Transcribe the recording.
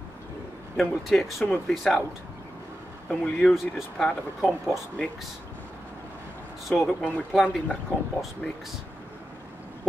Then we'll take some of this out and we'll use it as part of a compost mix, so that when we plant in that compost mix,